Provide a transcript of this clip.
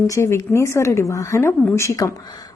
విఘ్నేశ్వరుడి వాహనం మూషికం.